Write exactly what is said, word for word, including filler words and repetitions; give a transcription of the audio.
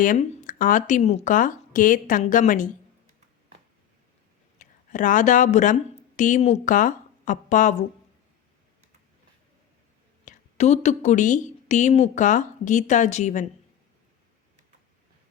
A I D M K Thangamani. Radhapuram DMK Appavu. Thoothukudi DMK Geetha Jeevan.